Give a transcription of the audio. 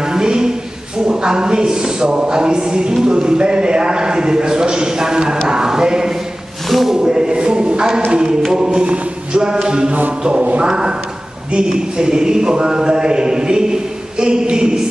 Anni fu ammesso all'Istituto di Belle Arti della sua città natale, dove fu allievo di Gioacchino Toma, di Federico Valdarelli e di